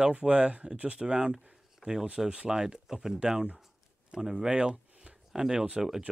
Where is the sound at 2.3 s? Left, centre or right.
Centre.